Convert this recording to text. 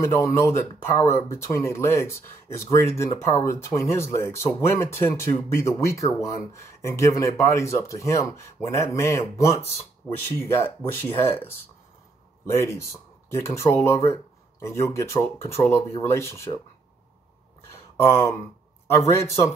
Don't know that the power between their legs is greater than the power between his legs. So women tend to be the weaker one and giving their bodies up to him when that man wants what she got, what she has. Ladies, get control over it and you'll get control over your relationship. I read something.